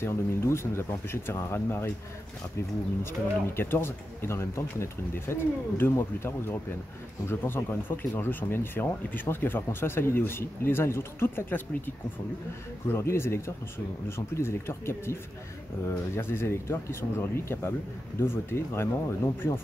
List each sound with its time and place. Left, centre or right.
0.0 s speech: left
3.0 s speech: left
16.2 s speech: left